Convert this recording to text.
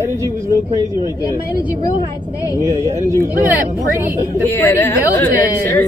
Energy was real crazy right there. Yeah, my energy real high today. Yeah, your energy was Look at that pretty, the pretty building.